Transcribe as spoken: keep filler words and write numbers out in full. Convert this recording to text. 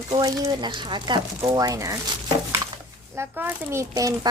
กล้วยยืดนะคะกับกล้วยนะ แล้วก็จะมีเป็น